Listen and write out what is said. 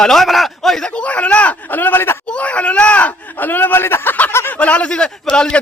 Ano, pala? Oy, sa Kukoy, ano na? Ano na balita? Kukoy, ano na? Ano na balita? Panalo si.